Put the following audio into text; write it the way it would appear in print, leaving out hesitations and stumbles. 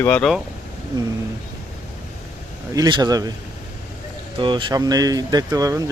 বারও ইলিশা যাবে। তো সামনেই দেখতে পাবেন।